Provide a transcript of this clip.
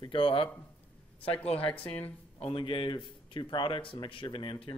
We go up, cyclohexene only gave two products, a mixture of